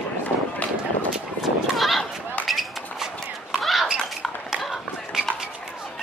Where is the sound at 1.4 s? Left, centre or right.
Centre.